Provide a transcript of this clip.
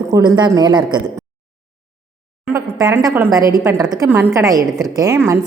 கொழுந்தா மேலே இருக்குது. பிரண்டை குழம்பை ரெடி பண்ணுறதுக்கு மண்கடாய் எடுத்திருக்கேன். மண்.